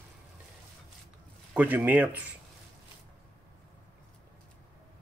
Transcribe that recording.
Condimentos.